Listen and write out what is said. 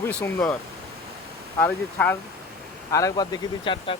খুবই সুন্দর। আর এই যে ছাদ, আরেকবার দেখিয়ে দিই ছাদটা।